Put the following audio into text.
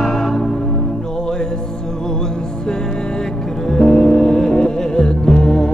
No es un secreto.